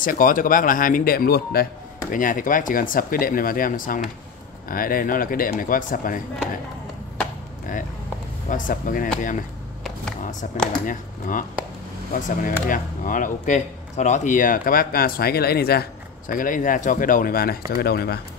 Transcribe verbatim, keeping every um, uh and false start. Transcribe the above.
Sẽ có cho các bác là hai miếng đệm luôn. Đây, về nhà thì các bác chỉ cần sập cái đệm này vào cho em là xong này. Đấy, đây nó là cái đệm này, các bác sập vào này. Đấy. Đấy. Các bác sập vào cái này cho em này. Đó, sập cái này vào nhá. Đó. Các bác sập cái này vào cho em. Đó là ok. Sau đó thì các bác xoáy cái lẫy này ra, xoáy cái lẫy này ra cho cái đầu này vào này, cho cái đầu này vào.